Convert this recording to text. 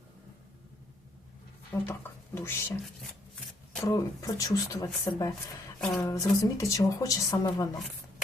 Отак, дужче. Прочувствувати себе, зрозуміти, чого хоче саме вона.